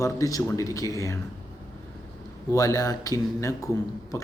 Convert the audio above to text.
വർദ്ധിച്ചുകൊണ്ടിരിക്കുകയാണ്. വലാകിന്നക്കും.